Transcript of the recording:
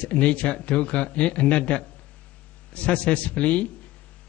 Anicca, dukkha, and anatta successfully.